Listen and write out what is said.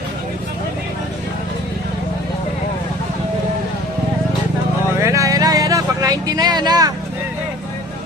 Oh, yan na, yan na, yan na. Pag 90 na yan, ha.